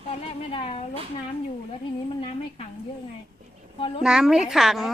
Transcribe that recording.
ตอนแรกแม่ดาวรดน้ำอยู่แล้วทีนี้มันน้ำไม่ขังเยอะไง พอรด น้ำไม่ขัง